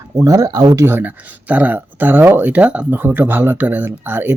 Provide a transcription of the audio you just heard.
ওনার আউটই হয় না, তারাও এটা আপনার খুব একটা ভালো একটা রেজাল্ট। আর।